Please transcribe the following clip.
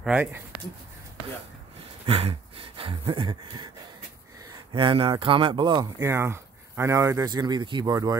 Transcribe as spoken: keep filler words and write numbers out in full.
Right? Yeah. And uh, comment below. You know, I know there's gonna be the keyboard warrior.